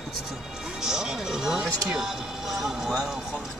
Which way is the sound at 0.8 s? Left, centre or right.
Centre.